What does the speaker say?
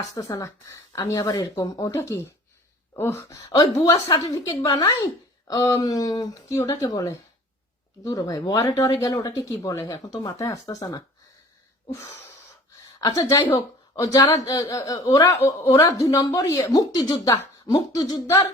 আসতেছে না। আমি আবার এরকম, ওটা কি, ও ওই বুয়া সার্টিফিকেট বানাই, কি ওটাকে বলে, দূর ভাই, ওয়ারে টোয়ারে গেলে ওটাকে কি বলে, এখন তো মাথায় আসতেছে না। উফ, আচ্ছা যাই হোক, ও যারা ওরা 2 নম্বর মুক্তিযোদ্ধার।